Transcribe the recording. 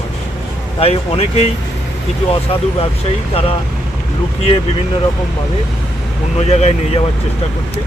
তাই অনেকেই কিছু অসাধু ব্যবসায়ী তারা লুকিয়ে বিভিন্ন রকমভাবে অন্য জায়গায় নিয়ে যাওয়ার চেষ্টা করছে।